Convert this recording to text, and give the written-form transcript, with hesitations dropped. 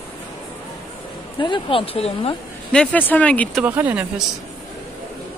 Nerede pantolonlar? Nefes hemen gitti, bak hele Nefes.